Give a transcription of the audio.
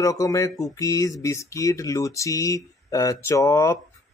রকমের cookies, biscuit, লুচি, chop.